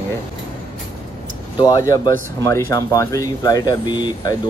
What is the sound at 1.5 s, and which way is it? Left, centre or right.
Speech, centre.